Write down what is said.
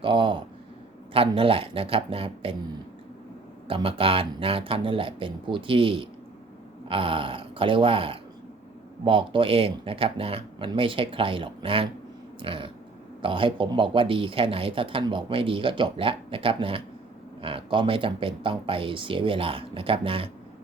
ก็ ท่านนั่นแหละนะครับนะเป็น กรรมการนะท่านนั่นแหละเป็นผู้ที่ เขาเรียกว่า บอกตัวเองนะครับนะมันไม่ใช่ใครหรอกนะ ต่อให้ผมบอกว่าดีแค่ไหนถ้าท่านบอกไม่ดีก็จบแล้วนะครับนะ ก็ไม่จำเป็นต้องไปเสียเวลานะครับนะ